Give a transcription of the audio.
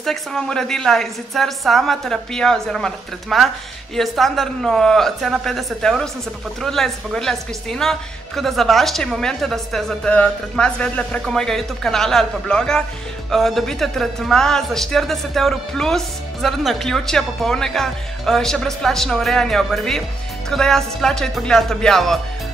Sem vam uredila, in sicer sama terapija oziroma tretma je standardno cena 50 evrov, sem se pa potrudila in se pogovorila s Kristino, tako da za vas, če momente, da ste za tretma izvedele preko mojega YouTube kanala ali pa bloga, dobite tretma za 40 evrov plus zaradi naključja popolnega še brezplačno urejanje obrvi, tako da ja, se splača iti pogledat objavo.